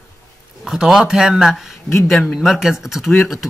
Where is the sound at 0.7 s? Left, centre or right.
Centre.